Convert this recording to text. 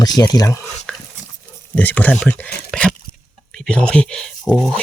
มาเคลียร์ทีหลัง เดี๋ยวสิบ่ทันเพิ่นไปครับ พี่น้องพี่ โอ้ย